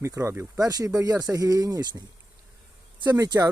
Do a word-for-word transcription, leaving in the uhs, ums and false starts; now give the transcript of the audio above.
Мікробів. Перший бар'єр — це гігієнічний. Це миття.